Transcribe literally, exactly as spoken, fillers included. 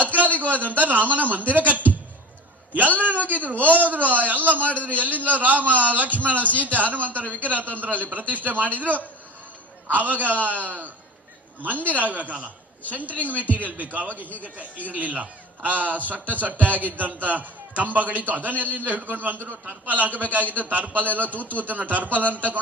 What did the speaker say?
ತಾತ್ಕಾಲಿಕವಾದಂಥ ರಾಮನ ಮಂದಿರ ಕಟ್ಟಿ ಎಲ್ಲರೂ ನುಗ್ಗಿದ್ರು, ಹೋದ್ರು, ಎಲ್ಲ ಮಾಡಿದ್ರು. ಎಲ್ಲಿಂದ ರಾಮ ಲಕ್ಷ್ಮಣ ಸೀತೆ ಹನುಮಂತರ ವಿಗ್ರಹ ತಂದ್ರು, ಅಲ್ಲಿ ಪ್ರತಿಷ್ಠೆ ಮಾಡಿದ್ರು. ಆವಾಗ ಮಂದಿರ ಆಗ್ಬೇಕಲ್ಲ, ಸೆಂಟ್ರಿಂಗ್ ಮೆಟೀರಿಯಲ್ ಬೇಕು. ಆವಾಗ ಹೀಗೆ ಇರಲಿಲ್ಲ. ಆ ಸೊಟ್ಟೆ ಸೊಟ್ಟೆ ಆಗಿದ್ದಂಥ ಕಂಬಗಳಿತ್ತು, ಅದನ್ನೆಲ್ಲಿಂದ ಹಿಡ್ಕೊಂಡು ಬಂದರು. ಟರ್ಪಲ್ ಹಾಕಬೇಕಾಗಿತ್ತು, ಟರ್ಪಲ್ ಎಲ್ಲ ತೂತು ತೂತನ ಟರ್ಪಲ್ ಅಂತ.